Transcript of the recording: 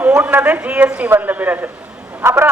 மூடினது GST வந்த பிறகு. அப்புறம்.